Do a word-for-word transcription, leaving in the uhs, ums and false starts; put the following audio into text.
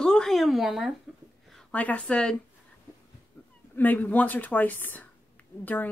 A little hand warmer. Like I said, maybe once or twice during